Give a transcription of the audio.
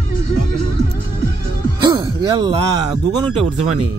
ইয়াল্লা, দোকান উঠে উঠছে পানি।